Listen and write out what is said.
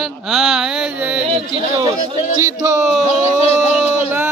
হ্যাঁ, এই যে চিতল, চিতল।